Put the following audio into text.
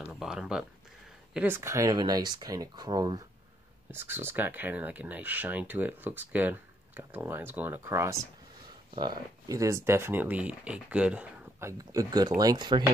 On the bottom, but it is kind of a nice kind of chrome. It's got kind of like a nice shine to it. Looks good. Got the lines going across. It is definitely a good length for him.